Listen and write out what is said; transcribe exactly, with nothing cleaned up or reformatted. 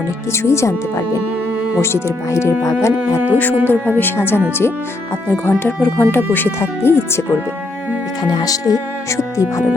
অনেক কিছুই জানতে পারবেন। মসজিদের বাহিরের বাগান এত সুন্দরভাবে সাজানো যে আপনার ঘন্টার পর ঘন্টা বসে থাকতেই ইচ্ছে করবে। এখানে আসলে সত্যিই ভালো।